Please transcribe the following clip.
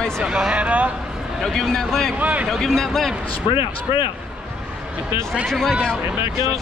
Go head up. Don't give him that leg. Don't give him that leg. Spread out, spread out. Get that. Stretch your leg out. Stand back up.